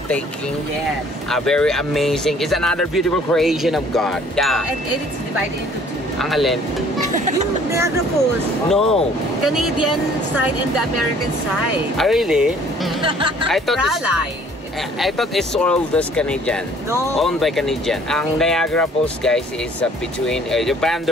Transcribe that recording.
Taking. Yes. A very amazing. It's another beautiful creation of God. Yeah. And it's divided into two. Ang alin? Yung Niagara Falls. No. Canadian side and the American side. Ah, really? I thought it's all this Canadian. No. Owned by Canadian. Ang Niagara Falls, guys, is between the boundary.